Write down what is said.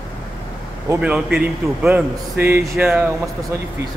ou melhor, no perímetro urbano, seja uma situação difícil.